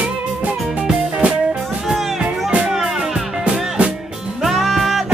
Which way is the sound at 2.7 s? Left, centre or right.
Centre.